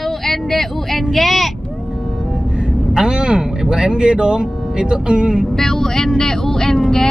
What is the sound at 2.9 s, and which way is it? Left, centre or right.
Speech, right.